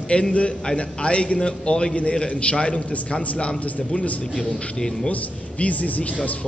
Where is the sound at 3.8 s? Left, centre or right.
Left.